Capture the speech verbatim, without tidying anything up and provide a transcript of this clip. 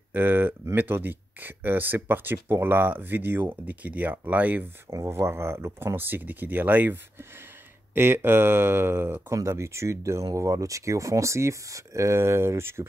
euh, méthodique. Euh, c'est parti pour la vidéo d'Equidia Live. On va voir euh, le pronostic d'Equidia Live. Et euh, comme d'habitude, on va voir le ticket offensif, euh, le ticket.